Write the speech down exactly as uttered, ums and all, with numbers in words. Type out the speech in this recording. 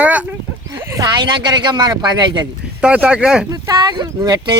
తాగినాక మన పని అవుతుంది. తాగు తాగు. నువ్వు తాగు. నువ్వు ఎట్లా?